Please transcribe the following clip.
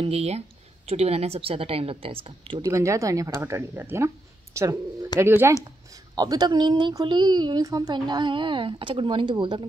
गई है। चोटी बनाने में सबसे ज़्यादा टाइम लगता है इसका। चोटी बन जाए तो अन्य फटाफट रेडी हो जाती है ना। चलो रेडी हो जाए। अभी तक नींद नहीं खुली, यूनिफॉर्म पहनना है। अच्छा गुड मॉर्निंग तो बोल दो अपने।